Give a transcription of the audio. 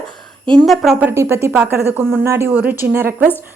இந்த ப்ராப்பர்ட்டி பற்றி பார்க்குறதுக்கு முன்னாடி ஒரு சின்ன ரெக்வஸ்ட்.